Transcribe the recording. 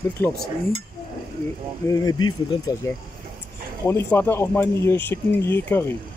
Mit Klops. Hm? Nee, Beef mit Rindfleisch, ja. Und ich warte auf meinen hier schicken hier Curry.